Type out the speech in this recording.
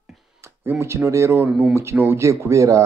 Uyu mukino rero ni umukino ugiye kubera.